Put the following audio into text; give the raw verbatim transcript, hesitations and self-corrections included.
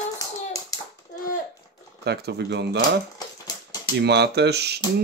Tak to wygląda. I ma też